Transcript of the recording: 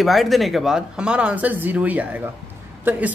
Divide देने के बाद हमारा आंसर 0 ही आएगा। तो इस